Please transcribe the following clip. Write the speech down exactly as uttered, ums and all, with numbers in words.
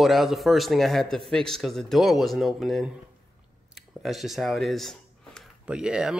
That was the first thing I had to fix because the door wasn't opening. That's just how it is. But yeah, I mean.